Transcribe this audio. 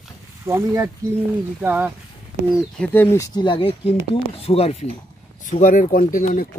টমি অ্যাটকিং যেটা খেতে মিষ্টি লাগে কিন্তু সুগার ফ্রি, সুগারের কন্টেন্ট অনেক।